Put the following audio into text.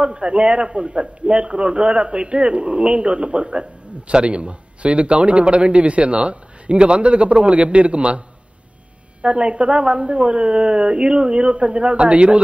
போகுது சார், நேராக போகுது சார். மேற்கு ரோடு ரோடாக போயிட்டு மெயின் ரோட்ல போகுது சார். சரிங்கம்மா. ஸோ இது கவனிக்கப்பட வேண்டிய விஷயம் தான். இங்க வந்ததுக்கு அப்புறம் உங்களுக்கு எப்படி இருக்குமா? சார் நான் இப்பதான் வந்து ஒரு 20-25 நாள். அந்த 20